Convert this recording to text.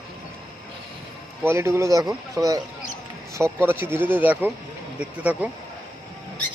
কোয়ালিটিগুলো দেখো, সব শখ করাচ্ছি ধীরে ধীরে, দেখো, দেখতে থাকো।